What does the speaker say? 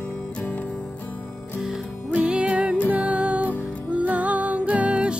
We're no longer